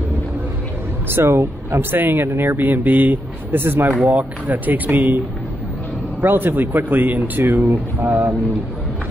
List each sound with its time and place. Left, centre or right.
1.0 s speech: right
4.0 s speech: right
6.2 s speech: right